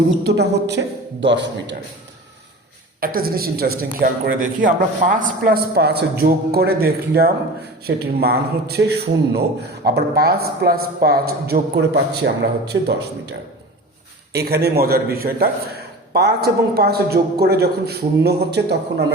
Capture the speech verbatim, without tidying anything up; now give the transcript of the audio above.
দূরত্বটা হচ্ছে দশ মিটার। একটা জিনিস ইন্টারেস্টিং খেয়াল করে দেখি, আমরা পাঁচ প্লাস পাঁচ যোগ করে দেখলাম সেটির মান হচ্ছে শূন্য, আবার পাঁচ প্লাস পাঁচ যোগ করে পাচ্ছি আমরা হচ্ছে দশ মিটার। এখানে মজার বিষয়টা, পাঁচ এবং পাঁচ যোগ করে যখন শূন্য হচ্ছে তখন আমরা।